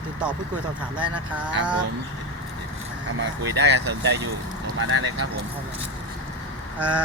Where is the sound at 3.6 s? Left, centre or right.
Right.